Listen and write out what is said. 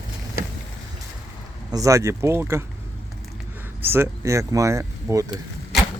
Ззаді полка. Все як має бути.